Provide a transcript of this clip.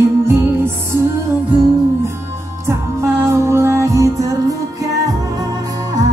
Ini sungguh tak mau lagi terluka.